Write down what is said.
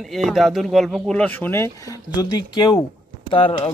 এই দাদুর গল্পগুলো শুনে যদি কেউ তার